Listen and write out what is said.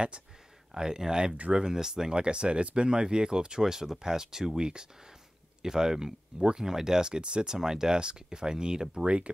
And I've driven this thing. Like I said, it's been my vehicle of choice for the past 2 weeks. If I'm working at my desk, it sits on my desk. If I need a break,